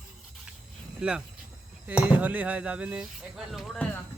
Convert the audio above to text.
না, এই হলেই হয়ে যাবে না।